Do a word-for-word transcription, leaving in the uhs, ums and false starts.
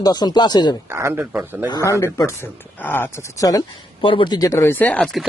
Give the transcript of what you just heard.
দশ প্লাস হয়ে যাবে। Hundred percent. Hundred percent. আচ্ছা আচ্ছা, চলেন পরবর্তী যেটা রয়েছে আজকের।